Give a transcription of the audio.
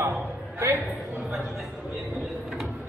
Ok?